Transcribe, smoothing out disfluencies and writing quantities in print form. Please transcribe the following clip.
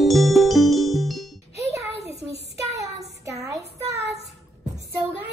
Hey guys, it's me Sky on Sky Thoughts. So guys,